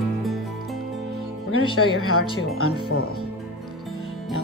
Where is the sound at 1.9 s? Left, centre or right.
Left.